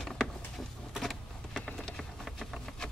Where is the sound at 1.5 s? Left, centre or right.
Centre.